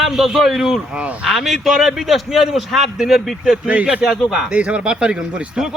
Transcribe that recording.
নাম তো জহিরুল। হ্যাঁ। আমি তোরে বিদেশ নিয়ে দিব 7 দিনের ভিতরে, তুই কেটে যোগা। দেইস আবার বাটপারি কেমন করিস। তুই।